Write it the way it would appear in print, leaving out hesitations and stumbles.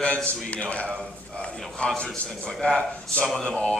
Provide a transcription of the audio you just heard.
Events, we have concerts, things like that. Some of them are.